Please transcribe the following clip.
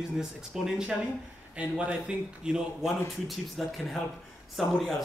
Business exponentially, and what I think, one or two tips that can help somebody else.